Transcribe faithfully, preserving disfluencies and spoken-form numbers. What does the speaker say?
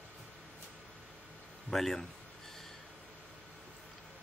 Блин.